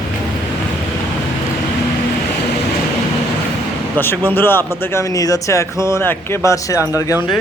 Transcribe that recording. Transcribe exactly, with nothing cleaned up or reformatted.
দর্শক বন্ধুরা, আপনাদেরকে আমি নিয়ে যাচ্ছি এখন একেবারে সে আন্ডারগ্রাউন্ডে।